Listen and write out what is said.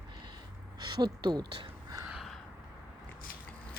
Що тут?